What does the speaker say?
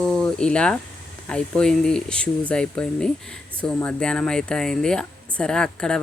ఇలా అయిపోయింది, షూస్ అయిపోయింది. సో మధ్యాహ్నం అయితే అయింది. సరే అక్కడ.